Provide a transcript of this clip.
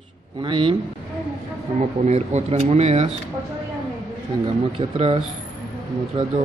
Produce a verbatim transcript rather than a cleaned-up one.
Una ahí. Vamos a poner otras monedas. Tengamos aquí atrás otras dos.